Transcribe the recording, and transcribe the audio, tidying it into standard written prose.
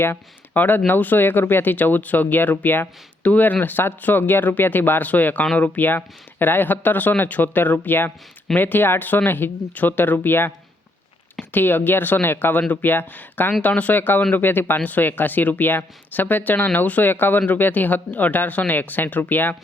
અડદ 901 રૂપિયાથી 1411 રૂપિયા, તુવેર 711 રૂપિયાથી 1291 રૂપિયા, રાઈ 1776 રૂપિયા, મેથી 876 રૂપિયાથી 1151 રૂપિયા, કાંગ 351 રૂપિયાથી 581 રૂપિયા, સફેદ ચણા 951 રૂપિયાથી 1861 રૂપિયા.